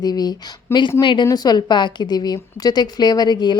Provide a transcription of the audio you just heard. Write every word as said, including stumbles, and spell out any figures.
Milk ಮೇಡನ್ನು ಸ್ವಲ್ಪ ಹಾಕಿದ್ದೀವಿ, ಜೊತೆಗೆ ಫ್ಲೇವರಿಗೆ.